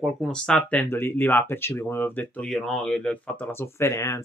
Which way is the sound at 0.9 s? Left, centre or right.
Left.